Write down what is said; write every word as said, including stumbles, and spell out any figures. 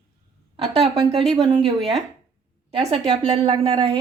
आता आपण कढी बनवून घेऊया. त्यासाठी आपल्याला लागणार आहे.